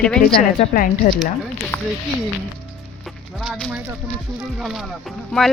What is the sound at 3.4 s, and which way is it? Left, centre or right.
Speech, centre.